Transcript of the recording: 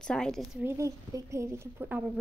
Side is really big page. We can put our